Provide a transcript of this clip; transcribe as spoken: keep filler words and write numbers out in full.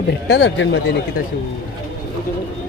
भेटतात अर्जंटमध्ये निकिता शिव.